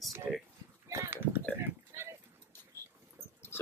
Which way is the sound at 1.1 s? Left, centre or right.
Right.